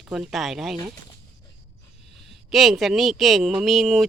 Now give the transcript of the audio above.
คนตายได้นะ เก่งซันนี่เก่ง บ่มีงู